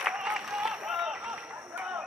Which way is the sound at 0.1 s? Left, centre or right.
Centre.